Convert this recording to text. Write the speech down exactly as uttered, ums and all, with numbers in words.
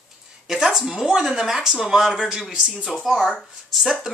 If that's more than the maximum amount of energy we've seen so far, set the